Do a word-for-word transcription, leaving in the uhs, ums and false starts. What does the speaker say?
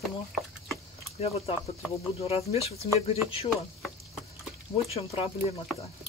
Поэтому я вот так вот его буду размешивать. Мне горячо. Вот в чем проблема-то.